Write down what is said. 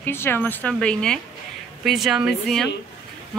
Pijamas também, né? Pijamazinha.